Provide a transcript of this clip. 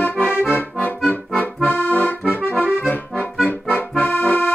(no speech)